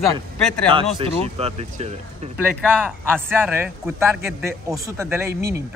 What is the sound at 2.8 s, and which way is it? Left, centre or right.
A man's voice, centre.